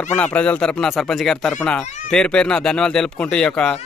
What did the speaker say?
తరపున, ప్రజల తరపున, సర్పంచ్ గారి తరపున పేరు పేరున ధన్యవాదాలు తెలుపుకుంటూ ఈ యొక్క.